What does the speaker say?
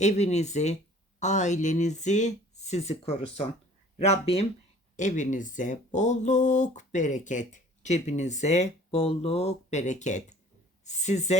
Evinizi, ailenizi, sizi korusun. Rabbim evinize bolluk, bereket, cebinize bolluk, bereket. Size.